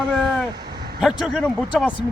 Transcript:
그다음에 백조기는 못 잡았습니다.